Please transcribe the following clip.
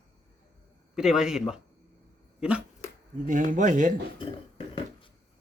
พี่เต้ไว้ที่เห็นบ่ เห็นนะ นี่บ่เห็น